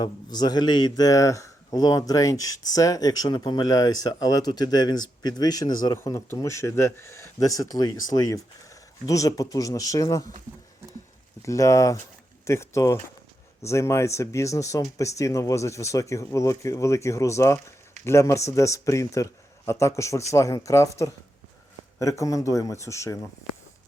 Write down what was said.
Взагалі йде Load Range C, якщо не помиляюся, але тут іде він підвищений за рахунок тому, що йде 10 слоїв. Дуже потужна шина для тих, хто займається бізнесом, постійно возить високі, великі, великі груза для Mercedes Sprinter, а також Volkswagen Crafter. Рекомендуємо цю шину.